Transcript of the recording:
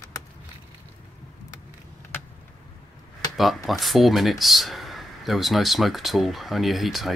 But by 4 minutes there was no smoke at all, only a heat haze.